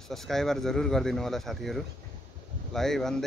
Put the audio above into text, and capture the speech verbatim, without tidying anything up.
Subscriber जरुर गरिदिनु होला साथीहरू। ल है भन्दै।